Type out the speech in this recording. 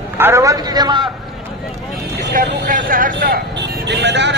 अरवल की जमात, इसका रुख है सहरसा, जिम्मेदार।